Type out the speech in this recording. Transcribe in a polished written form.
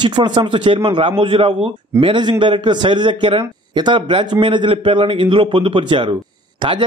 Chit fund సంస్థ chairman Ramoji Rao, managing director Shailaja Kiran, ఇతర branch మేనేజర్ల పేర్లను ఇందులో పొందుపరిచారు. తాజాగా.